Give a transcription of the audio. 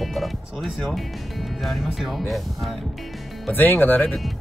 こっから。そうですよ。全然ありますよ。ね。はい。まあ、全員がなれる。